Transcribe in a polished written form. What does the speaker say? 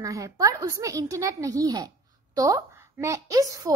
है पर उसमें इंटरनेट नहीं है, तो मैं इस।